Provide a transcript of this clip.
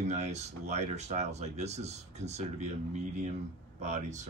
Nice lighter styles. Like this is considered to be a medium body.